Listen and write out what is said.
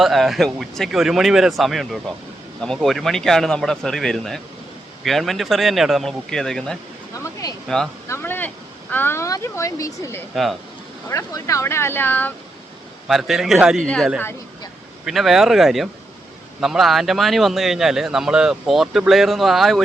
ഉച്ചയ്ക്ക് 1 മണി വരെ സമയമുണ്ട് കേട്ടോ. നമുക്ക് 1 മണിക്കാണ് നമ്മുടെ ഫെറി വരുന്നത്. ഗവൺമെന്റ് ഫെറി തന്നെയാണ് നമ്മൾ ബുക്ക് ചെയ്തേക്കുന്നത്. നമുക്കേ നമ്മള് ആദ്യം പോയ ബീച്ചില്ലേ, അവിടെ പോയിട്ട് അവിടെ അല്ല മരത്തേലെങ്കിൽ ആരും ഇരിക്കാം അല്ലേ? പിന്നെ വേറൊരു കാര്യം, നമ്മൾ ആൻഡമാനി വന്നു കഴിഞ്ഞാൽ നമ്മൾ പോർട്ട് ബ്ലെയർ എന്ന് ആ.